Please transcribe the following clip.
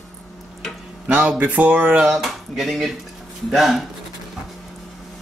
Now before getting it done,